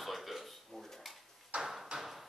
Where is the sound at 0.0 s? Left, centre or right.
Centre.